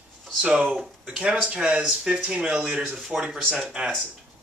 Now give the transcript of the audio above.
So the chemist has 15 milliliters of 40% acid.